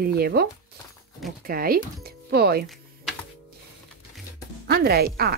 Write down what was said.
Rilievo, ok. Poi andrei a